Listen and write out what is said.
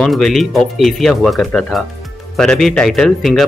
Valley of Asia हुआ करता था, पर अब ये टाइटल।